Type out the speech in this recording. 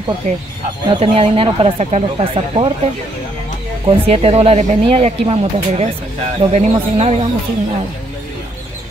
Porque no tenía dinero para sacar los pasaportes. Con $7 venía y aquí vamos de regreso. Nos venimos sin nada y vamos sin nada.